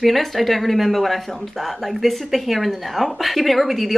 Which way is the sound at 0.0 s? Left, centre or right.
Centre.